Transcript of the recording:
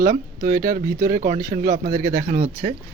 তো এটার ভিতরের কন্ডিশনগুলো আপনাদেরকে দেখানো হচ্ছে।